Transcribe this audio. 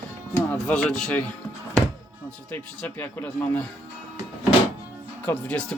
No a dworze dzisiaj, znaczy w tej przyczepie akurat mamy około.